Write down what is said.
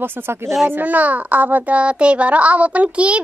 बस्न सकिँदो रहेछ। हेर्नु न, अब त त्यही भएर अब पनि के।